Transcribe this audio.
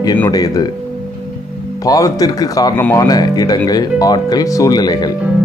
என்னுடையது. பாவத்திற்கு காரணமான இடங்கள், ஆட்கள், சூழ்நிலைகள்.